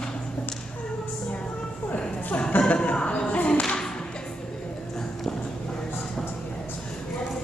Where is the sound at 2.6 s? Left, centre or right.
Left.